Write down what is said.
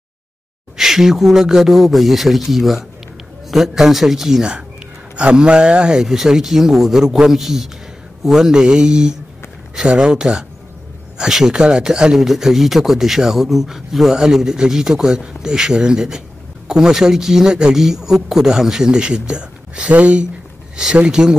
Shi Kurar Gado bai yi sarki ba, ɗan sarki na, amma ya haifi Sarkin Gobir Gwamki, wanda ya yi sarauta a shekara ta 1814 zuwa 1821, kuma sarki na 356. Sai sarkin.